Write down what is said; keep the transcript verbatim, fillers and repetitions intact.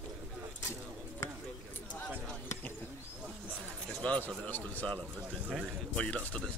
It's miles they're not stood silent, isn't it? Eh? Well, you're not stood at.